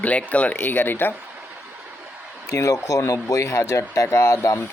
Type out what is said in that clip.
Black colour এই গাড়িটা 3,90,000 টাকা দাম।